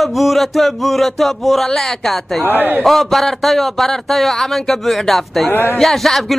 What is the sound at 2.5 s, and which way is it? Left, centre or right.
Speech, right.